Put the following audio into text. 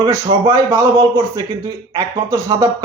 সবাই ভালো বল করছে, কিন্তু একমাত্র সাদাব।